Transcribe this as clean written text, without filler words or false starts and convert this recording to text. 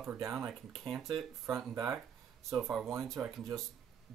Or down, I can cant it front and back. So if I wanted to, I can just